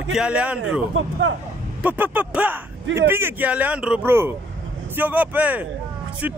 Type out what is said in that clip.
Kia Alejandro. Pa, pa, pa, pa. Ipige kia Alejandro, bro. Siogope.